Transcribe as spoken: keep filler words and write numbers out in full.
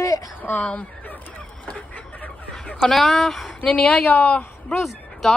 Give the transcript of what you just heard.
Um, kana nini ya Bruce.